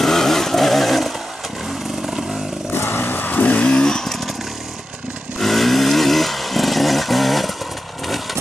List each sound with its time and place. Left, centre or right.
0.0 s vehicle: centre
2.7 s vehicle: left
3.6 s vehicle: centre
5.4 s vehicle: centre